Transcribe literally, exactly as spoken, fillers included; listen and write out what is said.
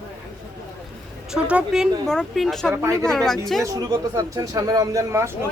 ছোট প্রিন্ট, বড় প্রিন্ট সবগুলোই ভালো লাগছে। বিজনেস শুরু করতে চাচ্ছেন, সামনে রমজান মাস।